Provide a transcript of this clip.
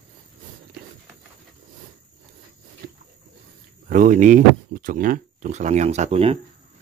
Baru ini ujungnya, ujung selang yang satunya.